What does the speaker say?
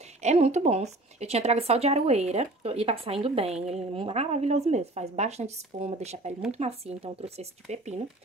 É muito bom. Eu tinha trago só de aroeira e tá saindo bem. Ele é maravilhoso mesmo. Faz bastante espuma, deixa a pele muito macia. Então eu trouxe esse de pepino.